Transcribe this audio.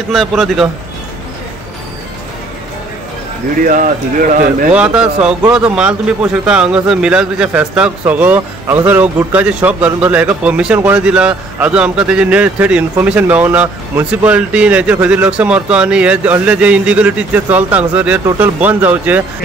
कितना है पूरा दिखा. बीडी आहा, सिगरेट आहा. हो आता सगळो जो माल तुमी पळोवंक शकता हांगासर मिलाग्रीच्या फेस्ताक सगळो हांगासर हो गुटखाचे शॉप घालून बसला. हेका परमिशन कोणें दिला अजून आमकां तेजे थेट इन्फॉर्मेशन मेळना. मुन्सिपालिटीन हेचेर खंय तरी लक्ष मारचो आनी हे असले जे इलिगलिटीज जे चलता हांगासर हे टोटल बंद जावचे.